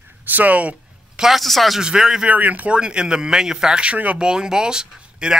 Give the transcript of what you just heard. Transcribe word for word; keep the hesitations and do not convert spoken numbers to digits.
So plasticizer is very, very important in the manufacturing of bowling balls. It